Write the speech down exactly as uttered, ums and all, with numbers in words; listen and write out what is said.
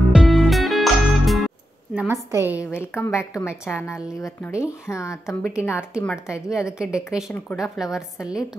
ನಮಸ್ತೆ, welcome back to my channel. ಇವತ್ತು ನೋಡಿ, ತಂಬಿಟ್ಟಿನ ಆರತಿ ಮಾಡ್ತಾಯಿದ್ವಿ. ಅದಕ್ಕೆ ಡೆಕ್ರೇಷನ್ ಕೂಡ ಫ್ಲವರ್ಸಲ್ಲಿ.